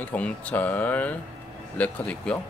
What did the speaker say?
경찰 레카도 있고요.